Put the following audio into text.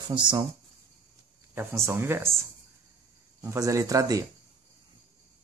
Função é a função inversa. Vamos fazer a letra D.